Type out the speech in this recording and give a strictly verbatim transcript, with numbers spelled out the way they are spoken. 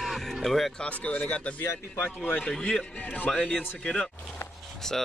And we're at Costco, and I got the V I P parking right there. Yeah, my Indians hook it up. So.